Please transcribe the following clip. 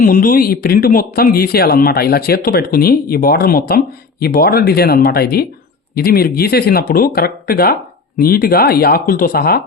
ముందు ఈ ప్రింట్ మొత్తం గీసేయాలన్నమాట. ఇలా చేత్తో పెట్టుకుని ఈ బార్డర్ మొత్తం, ఈ బార్డర్ డిజైన్ అనమాట ఇది. ఇది మీరు గీసేసినప్పుడు కరెక్ట్గా నీట్గా ఈ ఆకులతో సహా.